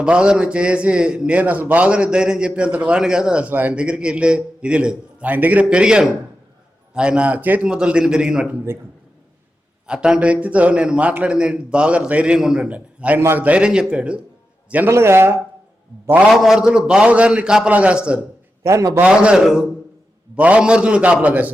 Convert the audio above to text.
బావగారిని చేసి నేను అసలు బావగారికి ధైర్యం చెప్పేంత వాడిని కాదు, అసలు ఆయన దగ్గరికి వెళ్ళే ఇది లేదు. ఆయన దగ్గర పెరిగాను, ఆయన చేతి ముద్దలు తిని పెరిగినటువంటి వ్యక్తి. అట్లాంటి వ్యక్తితో నేను మాట్లాడింది ఏంటి, బావగారు ధైర్యంగా ఉండండి అని. ఆయన మాకు ధైర్యం చెప్పాడు. జనరల్గా బావమరుదులు బావగారిని కాపలా కాస్తారు, కానీ మా బావగారు బావమరుదులు కాపలా కాస్తారు.